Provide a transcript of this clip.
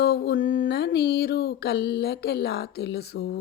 ఉన్న నీరు కళ్ళకెలా తెలుసు?